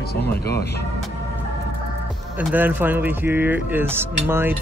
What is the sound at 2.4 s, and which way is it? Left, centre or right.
Speech, centre.